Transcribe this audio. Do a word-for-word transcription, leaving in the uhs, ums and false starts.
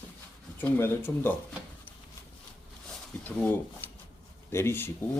이쪽 면을 좀 더 밑으로 내리시고.